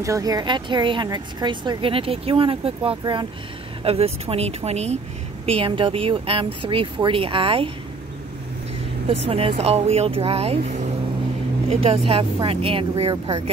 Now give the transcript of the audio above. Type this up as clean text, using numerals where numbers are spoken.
Angel here at Terry Henricks Chrysler, going to take you on a quick walk around of this 2020 BMW M340i. This one is all-wheel drive. It does have front and rear park.